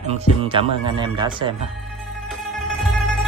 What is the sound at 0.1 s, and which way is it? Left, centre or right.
Speech, centre.